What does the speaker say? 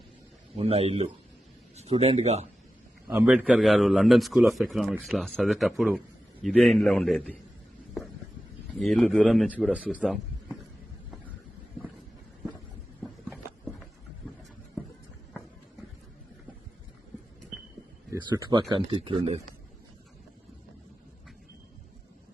ఉన్న ఇల్లు. స్టూడెంట్గా అంబేద్కర్ గారు London school of ఎకనామిక్స్లో చదివేటప్పుడు ఇదే ఇంట్లో ఉండేది. ఈ ఇల్లు దూరం నుంచి కూడా చూస్తాం. ఈ చుట్టుపక్కల అంతా ఇట్లుండేది.